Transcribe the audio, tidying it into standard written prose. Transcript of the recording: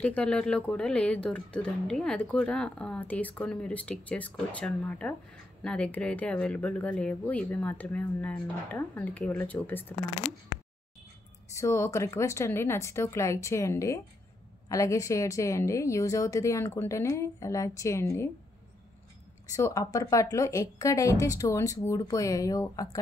కలర్లో కూడా లేస్ దొరుకుతుందండి, అది కూడా తీసుకొని మీరు స్టిక్ చేసుకోవచ్చు అనమాట. నా దగ్గర అయితే అవైలబుల్గా లేవు, ఇవి మాత్రమే ఉన్నాయన్నమాట, అందుకే ఇవాళ చూపిస్తున్నాను. సో ఒక రిక్వెస్ట్ అండి, నచ్చితే ఒక లైక్ చేయండి, అలాగే షేర్ చేయండి. యూజ్ అవుతుంది అనుకుంటేనే లైక్ చేయండి. సో అప్పర్ పార్ట్లో ఎక్కడైతే స్టోన్స్ ఊడిపోయాయో అక్కడ.